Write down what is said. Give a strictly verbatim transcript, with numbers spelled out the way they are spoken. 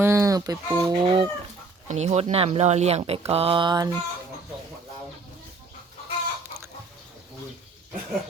อไปปลูก อันนี้รดน้ำหล่อเลี้ยงไปก่อน